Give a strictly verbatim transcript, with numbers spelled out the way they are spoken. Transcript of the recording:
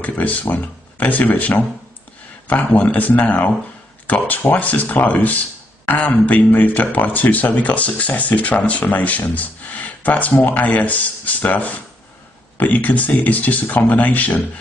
At this one. There's the original. That one has now got twice as close and been moved up by two. So we got successive transformations. That's more A S stuff, but you can see it's just a combination.